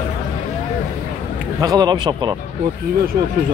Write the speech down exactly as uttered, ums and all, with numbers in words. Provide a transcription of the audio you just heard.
Ne kadar abi şapkalar? otuz beş otuz.